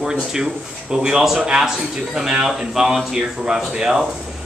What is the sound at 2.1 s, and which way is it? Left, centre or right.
Speech, centre.